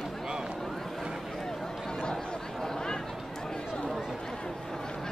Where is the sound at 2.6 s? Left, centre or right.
Centre.